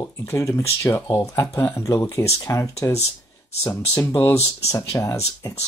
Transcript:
Include a mixture of upper and lowercase characters, some symbols such as